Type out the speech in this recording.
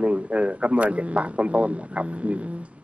หนึ่งเออก็ประมาณ7 บาทต้นๆนะครับ